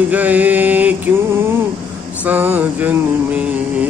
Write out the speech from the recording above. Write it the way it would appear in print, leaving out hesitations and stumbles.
गए क्यों साजन मेरे।